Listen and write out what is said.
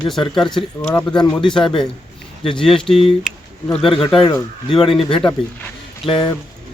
જે સરકાર શ્રી વડાપ્રધાન મોદી સાહેબે જે જીએસટીનો દર ઘટાડ્યો, દિવાળીની ભેટ આપી, એટલે.